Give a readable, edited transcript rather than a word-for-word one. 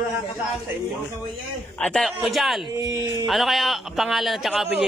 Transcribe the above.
At Kujal, ano kaya pangalan at saka apelyido?